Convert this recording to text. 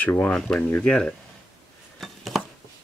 You want when you get it.